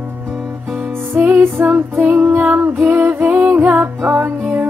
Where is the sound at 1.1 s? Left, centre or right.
Right.